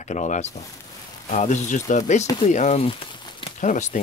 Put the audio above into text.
And all that stuff. This is just basically kind of a standard.